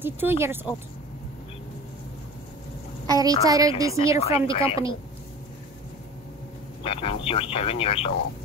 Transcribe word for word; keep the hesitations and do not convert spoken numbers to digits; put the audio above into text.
Two years old. I retired this year from the company. That means you're seven years old.